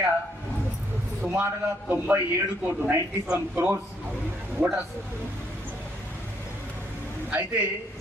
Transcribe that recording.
సుమారుగా 97 కోట్లు, 97 క్రోర్స్ ఓటర్స్. అయితే.